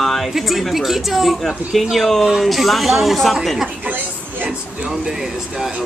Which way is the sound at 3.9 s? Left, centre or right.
Right.